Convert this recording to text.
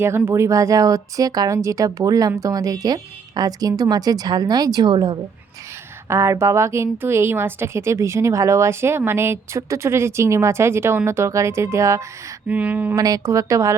এখন বড়ি ভাজা হচ্ছে, কারণ যেটা বললাম তোমাদেরকে, আজ কিন্তু মাছের ঝাল নয়, ঝোল হবে। আর বাবা কিন্তু এই মাছটা খেতে ভীষণই ভালোবাসে, মানে ছোট্ট ছোটো যে চিংড়ি মাছ হয়, যেটা অন্য তরকারিতে দেওয়া মানে খুব একটা ভালো।